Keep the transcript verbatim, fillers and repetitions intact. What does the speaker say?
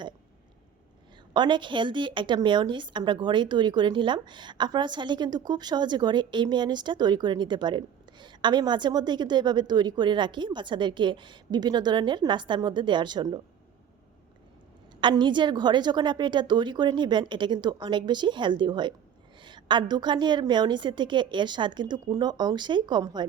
অনেক হেলদি একটা মেয়োনিজ আমরা ঘরেই তৈরি করে নিলাম। আপনারা চাইলে কিন্তু খুব সহজে ঘরে এই মেয়োনিজটা তৈরি করে নিতে পারেন। আমি মাঝে মধ্যেই কিন্তু এভাবে তৈরি করে রাখি বাচ্চাদেরকে বিভিন্ন ধরনের নাস্তার মধ্যে দেওয়ার জন্য। আর নিজের ঘরে যখন আপনি এটা তৈরি করে নেবেন, এটা কিন্তু অনেক বেশি হেলদি হয়। আর দোকানের মেয়োনিজের থেকে এর স্বাদ কিন্তু কোনো অংশেই কম হয়।